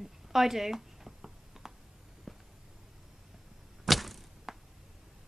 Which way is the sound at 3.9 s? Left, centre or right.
Centre.